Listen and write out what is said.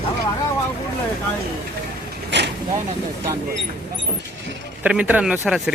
तर मित्रांनो, सरासरी.